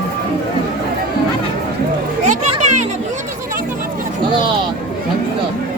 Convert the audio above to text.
এখানটায় না, তুইও তো সে রাস্তার মাঝখানে।